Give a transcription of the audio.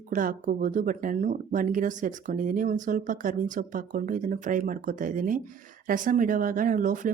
ಕೂಡ ಹಾಕ್ಕೋಬೋದು, ಬಟ್ ನಾನು ಒಣಗಿರೋ ಸೇರಿಸ್ಕೊಂಡಿದ್ದೀನಿ. ಒಂದು ಸ್ವಲ್ಪ ಕರ್ಬೇವಿನ ಸೊಪ್ಪು ಹಾಕ್ಕೊಂಡು ಇದನ್ನು ಫ್ರೈ ಮಾಡ್ಕೋತಾ ಇದ್ದೀನಿ. ರಸಮ್ ಇಡುವಾಗ ನಾವು ಲೋ ಫ್ಲೇಮ್.